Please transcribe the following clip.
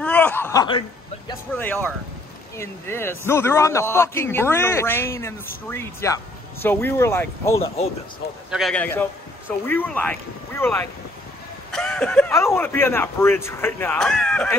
Wrong. But guess where they are? In this. No, they're on the fucking bridge. In the rain in the streets. Yeah. So we were like, hold up, hold this, hold this. Okay. So we were like, I don't want to be on that bridge right now. And